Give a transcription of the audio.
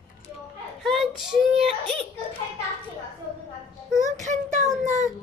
好吃呀！哎，我看到了。